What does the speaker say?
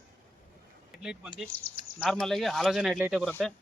Headlight ಬಂದು ನಾರ್ಮಲಾಗಿ ಹಾಲೋಜನ್ ಹೆಡ್ಲೈಟೇ ಬರುತ್ತೆ.